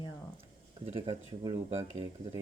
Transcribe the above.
그들의 가축을 우박에 그들의.